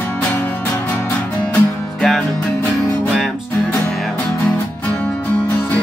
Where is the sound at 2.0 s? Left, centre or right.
Centre.